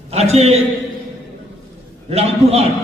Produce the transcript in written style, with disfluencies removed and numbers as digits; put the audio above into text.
আছে Rampurhat.